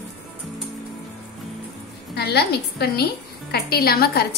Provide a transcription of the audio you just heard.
நல்லா மிக்ஸ் பண்ணி கட்டி இல்லாமல் கரைச்சி.